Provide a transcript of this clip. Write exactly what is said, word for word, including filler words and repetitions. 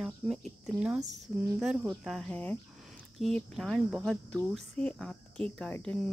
आप में इतना सुंदर होता है कि ये प्लांट बहुत दूर से आपके गार्डन।